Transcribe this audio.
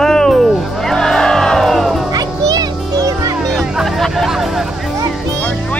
Hello. I can't see. Let me.